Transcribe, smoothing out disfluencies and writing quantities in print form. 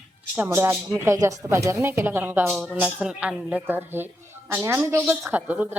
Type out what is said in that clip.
त्यामुळे आज मी काही जास्त बाजार नाही केला, कारण गावावरूनच आणलं तर हे. आणि आम्ही दोघंच खातो. रुद्र.